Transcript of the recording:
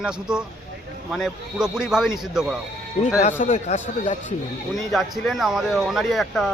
সুতো মানে পুরোপুরিভাবে নিষিদ্ধ করা হোক। উনি কার সাথে যাচ্ছিলেন? উনি যাচ্ছিলেন আমাদের ওনারই একটা।